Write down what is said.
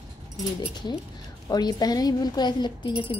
ये देखें, और ये पहने ही बिल्कुल ऐसी लगती है जैसे।